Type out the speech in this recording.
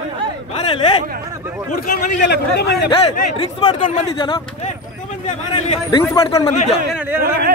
Rings ಮಾಡ್ಕೊಂಡು ಬಂದಿದ್ಯಾನೋ? Rings ಮಾಡ್ಕೊಂಡು ಬಂದಿದ್ಯಾ?